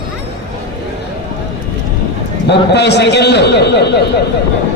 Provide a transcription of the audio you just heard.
30 సెకండ్లు.